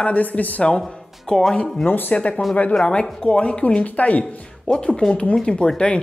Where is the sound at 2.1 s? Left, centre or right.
Left.